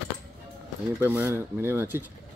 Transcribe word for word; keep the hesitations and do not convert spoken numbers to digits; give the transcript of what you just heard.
También pueden menear una chicha.